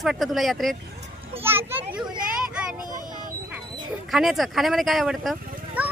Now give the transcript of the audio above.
वाटतं तुला यात्रेत? यात्रेत झुले आणि खाण्यामध्ये काय आवडतं?